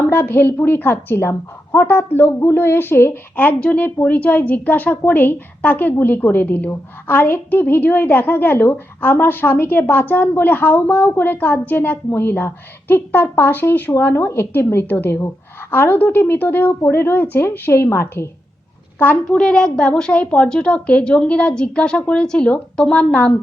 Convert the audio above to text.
আমরা ভেলপুরি খাচ্ছিলাম, হঠাৎ লোকগুলো এসে একজনের পরিচয় জিজ্ঞাসা করেই তাকে গুলি করে দিল। আর একটি ভিডিওয় দেখা গেল আমার স্বামীকে বাঁচান বলে হাউমাউ করে কাঁদছেন এক মহিলা, ঠিক তার পাশেই শোয়ানো একটি মৃতদেহ। আরও দুটি মৃতদেহ পড়ে রয়েছে সেই মাঠে। কানপুরের এক ব্যবসায়ী পর্যটককে জঙ্গিরা জিজ্ঞাসা করেছিল, তোমার নাম?